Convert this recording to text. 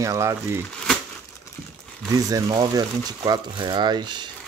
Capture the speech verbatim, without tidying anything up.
Lá de dezenove a vinte e quatro reais.